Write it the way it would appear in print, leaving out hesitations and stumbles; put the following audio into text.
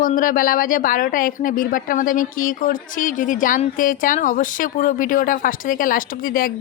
বন্ধুরা, বেলা বাজে 12টা। এখানে বীরবারটার মধ্যে আমি কী করছি যদি জানতে চান অবশ্যই পুরো ভিডিওটা ফার্স্ট থেকে লাস্ট অব্দি দেখবেন।